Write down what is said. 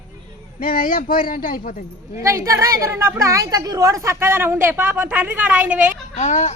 మేము అయ్యాం పోయిరంటే అయిపోతుంది. ఈటల రాజేందర్ ఉన్నప్పుడు ఆయన తగ్గి రోడ్డు చక్కదనం ఉండే, పాపం తండ్రి కాడ ఆయన.